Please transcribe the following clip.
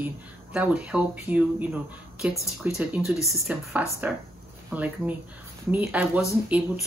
That would help you, you know, get integrated into the system faster. Unlike me, I wasn't able to.